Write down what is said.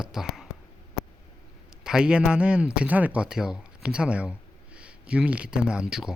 같다. 다이애나는 괜찮을 것 같아요. 괜찮아요. 유미 있기 때문에 안 죽어.